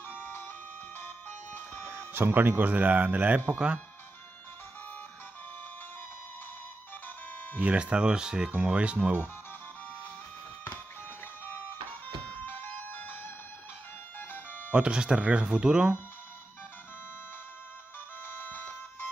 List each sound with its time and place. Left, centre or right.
1.8 s speech: right
7.5 s speech: right
12.3 s music: left
14.7 s speech: centre
18.2 s music: left